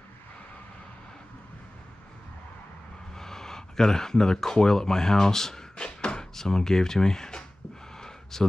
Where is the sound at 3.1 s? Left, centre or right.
Centre.